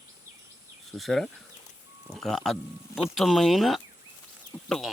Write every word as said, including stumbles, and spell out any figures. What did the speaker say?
చూసారా, ఒక అద్భుతమైన టోన్.